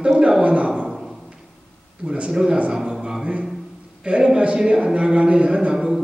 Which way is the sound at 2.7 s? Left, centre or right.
Centre.